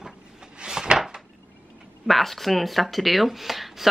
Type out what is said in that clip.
Masks and stuff to do. So.